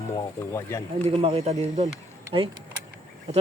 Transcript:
Makukuha dyan. Ay, hindi ko makita dito, Dol. Ay.